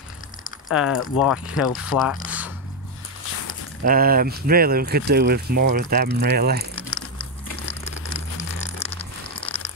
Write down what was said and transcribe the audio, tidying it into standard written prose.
Larkhill Flats. Really, we could do with more of them, really.